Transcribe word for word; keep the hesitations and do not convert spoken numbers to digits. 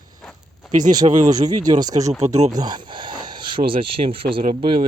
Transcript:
Пізніше виложу відео, розкажу подробно, що за чим, що зробили.